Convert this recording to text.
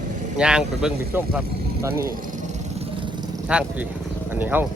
ย่างไปเบิ้งไปส้มครับ ตอนนี้ ทางพี่อันนี้เฮา